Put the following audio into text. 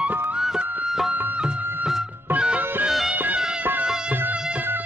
(no speech)